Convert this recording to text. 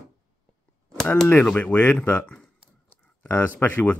A little bit weird, but especially with